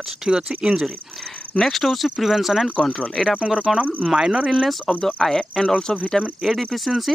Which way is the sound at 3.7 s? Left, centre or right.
Centre.